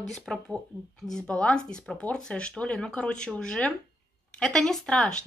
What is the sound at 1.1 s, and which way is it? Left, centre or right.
Speech, centre.